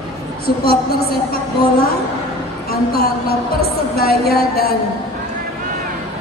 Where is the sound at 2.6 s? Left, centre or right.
Left.